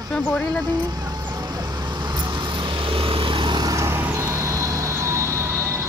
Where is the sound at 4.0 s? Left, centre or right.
Right.